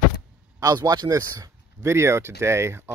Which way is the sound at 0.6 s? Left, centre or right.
Right.